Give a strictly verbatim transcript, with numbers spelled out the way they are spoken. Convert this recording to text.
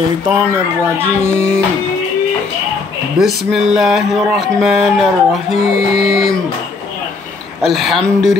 الشيطان الرجيم. بسم الله الرحمن الرحيم. الحمد.